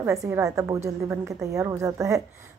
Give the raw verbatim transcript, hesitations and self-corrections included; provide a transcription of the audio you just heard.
वैसे ही रायता बहुत जल्दी बन के तैयार हो जाता है।